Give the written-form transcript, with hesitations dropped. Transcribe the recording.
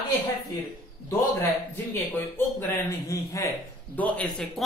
आगे है फिर दो ग्रह जिनके कोई उपग्रह नहीं है। दो ऐसे कौन?